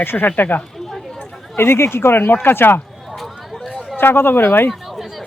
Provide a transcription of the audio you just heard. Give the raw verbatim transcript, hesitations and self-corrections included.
একশো ষাট টাকা। এদিকে কি করেন? মটকা চা। চা কত করে ভাই?